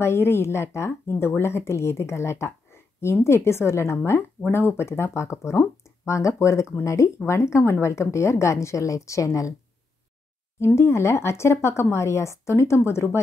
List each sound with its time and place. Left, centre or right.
0.0 s speech: left
10.6 s speech: left